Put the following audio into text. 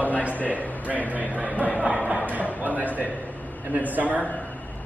One nice day. Rain, rain, rain, rain, rain, rain, rain. One nice day. And then summer.